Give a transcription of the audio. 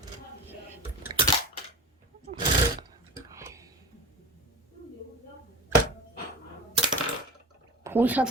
보셨.